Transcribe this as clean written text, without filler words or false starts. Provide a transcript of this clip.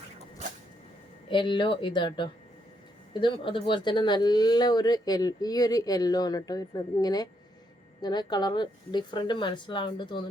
Yellow ഇതാട്ടോ. ഇതും അതുപോലെ തന്നെ നല്ല ഒരു ഈ ഒരു യെല്ലോ ആണ് കേട്ടോ വരുന്നത്. ഇങ്ങനെ ഇങ്ങനെ കളറ് ഡിഫറെൻറ്റ് മനസ്സിലാവേണ്ടത് തോന്നുന്നു.